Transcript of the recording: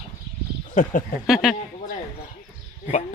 แม่ก็บ่ได้หรอก